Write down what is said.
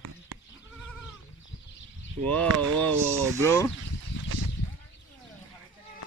Wow, wow, wow, wow, bro.